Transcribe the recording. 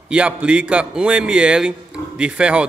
E aplica 1 ml de Ferro.